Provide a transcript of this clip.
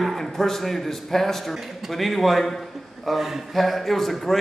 Impersonated his pastor. But anyway, it was a great.